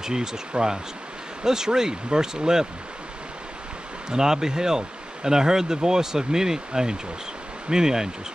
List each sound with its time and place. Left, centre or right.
0.0 s speech: centre
1.4 s speech: right
4.1 s speech: centre